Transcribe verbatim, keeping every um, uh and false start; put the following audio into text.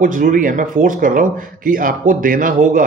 जरूरी है, मैं फोर्स कर रहा हूँ कि आपको देना होगा।